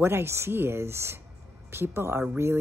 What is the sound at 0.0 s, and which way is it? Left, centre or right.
A woman's voice, right.